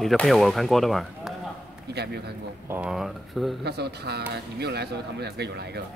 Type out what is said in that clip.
你的朋友我有看过的嘛？应该没有看过。哦，是。那时候你没有来的时候，他们两个有来过。